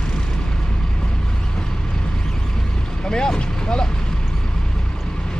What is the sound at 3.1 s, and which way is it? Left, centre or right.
Vehicle, left.